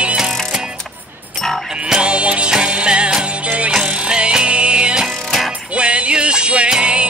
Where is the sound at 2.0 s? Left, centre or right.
Right.